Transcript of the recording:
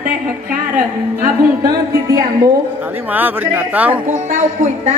Terra cara, abundante de amor. Ali uma árvore de Natal. Com tal cuidado.